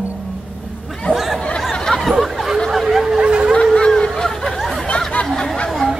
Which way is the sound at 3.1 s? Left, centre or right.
Centre.